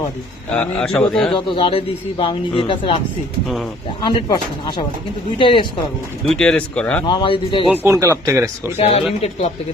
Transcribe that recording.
আশাবাদী, হ্যাঁ? যত জারে দিছি বা আমি নিজের কাছে রাখছি, 100% আশাবাদী। কিন্তু দুইটাই রেস করা কবুতর। দুইটাই রেস করা, হ্যাঁ? নর্মালি দুইটাই। কোন কোন ক্লাব থেকে রেস করছে? এটা লিমিটেড ক্লাব থেকে।